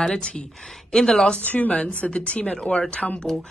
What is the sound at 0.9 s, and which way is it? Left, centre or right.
Speech, centre.